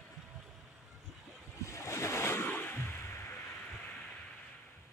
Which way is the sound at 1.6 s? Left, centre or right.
Left.